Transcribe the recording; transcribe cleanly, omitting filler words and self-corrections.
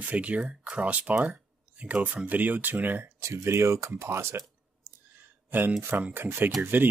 Configure Crossbar and go from Video Tuner to Video Composite. Then from Configure Video,